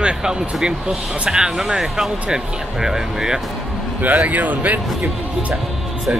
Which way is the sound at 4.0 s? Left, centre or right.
Right.